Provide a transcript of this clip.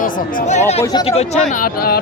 65 করছেন আর।